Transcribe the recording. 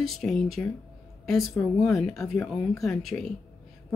The stranger as for one of your own country.